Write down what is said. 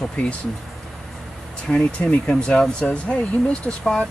Piece, and Tiny Timmy comes out and says, hey, you missed a spot.